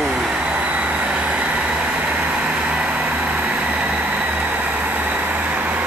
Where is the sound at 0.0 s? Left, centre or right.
Centre.